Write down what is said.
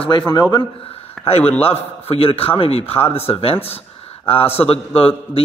Away from Melbourne. Hey, we'd love for you to come and be part of this event. So the